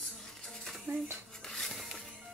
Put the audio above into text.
Right.